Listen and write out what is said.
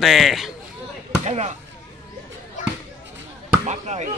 Teh. Kana. Patay.